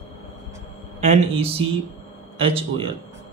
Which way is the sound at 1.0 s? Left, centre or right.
Right.